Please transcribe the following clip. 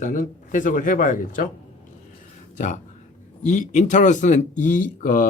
일단은 해석을 해봐야겠죠. 자, 이 interest는 이